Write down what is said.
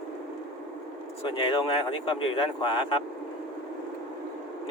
ส่วนใหญ่โรงงานของนิคมอยู่ด้านขวาครับ